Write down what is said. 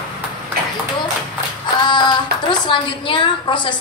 Nah, itu terus selanjutnya proses.